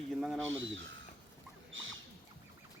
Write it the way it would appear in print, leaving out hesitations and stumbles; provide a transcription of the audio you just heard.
അങ്ങനെ വന്നെടുക്കില്ല.